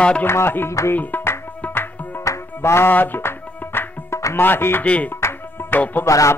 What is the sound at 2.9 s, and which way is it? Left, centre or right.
Music, left.